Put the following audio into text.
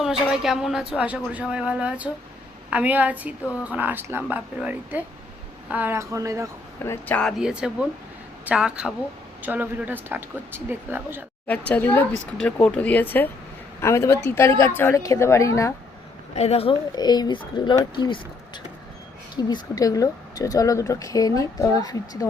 তোমরা সবাই কেমন আছো? আশা করি সবাই ভালো আছো, আমিও আছি। তো এখন আসলাম বাপের বাড়িতে, আর এখন এই দেখো এখানে চা দিয়েছে বোন, চা খাবো। চলো ভিডিওটা স্টার্ট করছি, দেখতে থাকো। কাচ্চা দিল, বিস্কুটের কৌটো দিয়েছে। আমি তো আবার তিতালি কাচ্চা হলে খেতে পারি না। এই দেখো এই বিস্কুটগুলো আবার কী বিস্কুট, কী বিস্কুট এগুলো। চলো দুটো খেয়ে নিই, তবে ফিরছি।